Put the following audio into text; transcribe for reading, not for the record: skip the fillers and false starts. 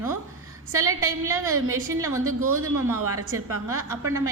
சில டைமில் மெஷினில் வந்து கோதுமை மாவு அரைச்சிருப்பாங்க. அப்போ நம்ம